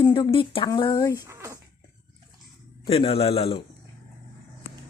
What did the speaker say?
ดุกดิกจังเลย เป็นอะไรล่ะลูก